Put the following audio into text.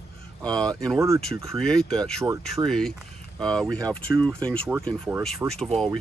In order to create that short tree, we have two things working for us. First of all, we